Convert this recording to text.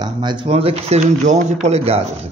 Tá? Mas vamos dizer que sejam de 11 polegadas.